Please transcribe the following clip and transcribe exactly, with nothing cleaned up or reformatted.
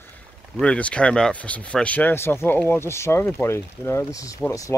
Really just came out for some fresh air, so I thought, oh, I'll just show everybody, you know, this is what it's like.